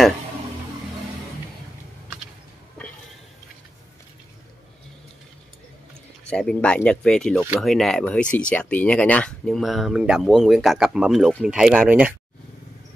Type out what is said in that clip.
Xe bên bãi Nhật về thì lốp nó hơi nẻ và hơi xị xẹt tí nha cả nhà, nhưng mà mình đã mua nguyên cả cặp mâm lốp mình thay vào rồi nha.